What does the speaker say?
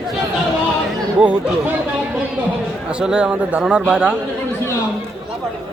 বহুত লোক, আসলে আমাদের ধারণার বাইরে।